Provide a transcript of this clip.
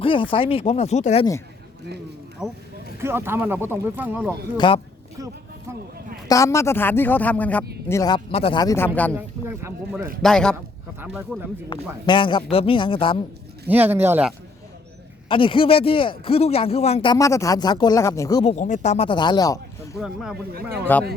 คือสาย mix ผมน่ะสุดแต่แล้วนี่ เอาคือเอาตามมันน่ะบ่ต้องไปฟังเอาหรอกคือ ครับ คือฟัง ตามมาตรฐานที่เขาทำกันครับ นี่แหละครับ มาตรฐานที่ทำกัน มันยังถามผมมาเลย ได้ครับ ก็ถามหลายคนแหละมันสิวุ่นวาย แม่นครับเกิดมีอย่างก็ถามเฮียอย่างเดียวแหละ อันนี้คือเวทีคือทุกอย่างคือวางตามมาตรฐานสากลแล้วครับนี่คือพวกผมเฮ็ดตามมาตรฐานแล้ว เพื่อนมาผู้นี้มา ครับ